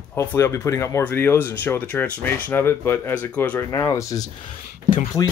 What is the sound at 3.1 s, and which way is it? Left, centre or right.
Speech, centre.